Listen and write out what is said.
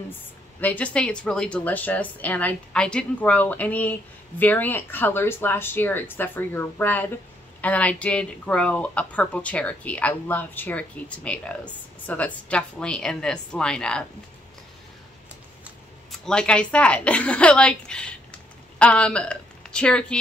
They just say it's really delicious, and I didn't grow any variant colors last year except for your red, and then I did grow a purple Cherokee. I love Cherokee tomatoes, so that's definitely in this lineup. Like I said, I like Cherokee.